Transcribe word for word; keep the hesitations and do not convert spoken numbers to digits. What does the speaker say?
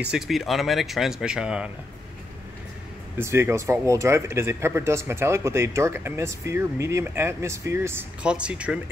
Six-speed automatic transmission. This vehicle is front-wheel drive. It is a pepper dust metallic with a dark atmosphere, medium atmosphere, cloth seat trim.